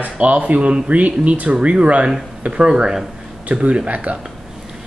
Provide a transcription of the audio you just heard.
Off, you will need to rerun the program to boot it back up.